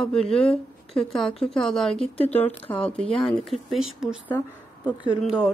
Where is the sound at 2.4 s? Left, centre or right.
Left.